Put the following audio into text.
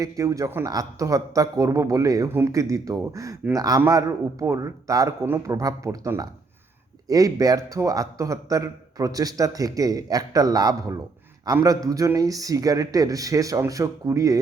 কেউ যখন আত্মহত্যা করব বলে হুমকি দিত, আমার উপর তার কোনো প্রভাব পড়তো না। এই ব্যর্থ আত্মহত্যার প্রচেষ্টা থেকে একটা লাভ হলো। আমরা দুজনেই সিগারেটের শেষ অংশ কুড়িয়ে।